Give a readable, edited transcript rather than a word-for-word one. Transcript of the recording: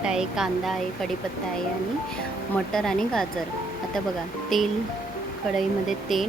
आहे, कांदा आहे, कढीपत्ता आहे आणि मटर आणि गाजर. आता बघा, तेल कढईमध्ये तेल.